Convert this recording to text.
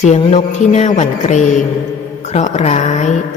สียงนกที่น่าหวั่นเกรง เคราะห์ร้าย